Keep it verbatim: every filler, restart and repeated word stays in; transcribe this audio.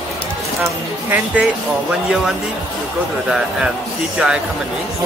Um, ten day or one year warranty, you go to the um, D J I company.